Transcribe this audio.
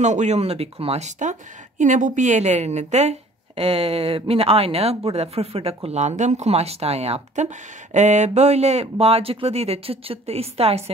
Buna uyumlu bir kumaştan. Yine bu biyelerini de yine aynı burada fırfırda kullandığım kumaştan yaptım. Böyle bağcıklı değil de çıt çıtlı isterseniz.